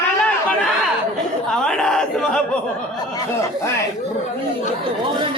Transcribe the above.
நல்லா இருப்பானா? அவனா சும்மா போ. ஏய்.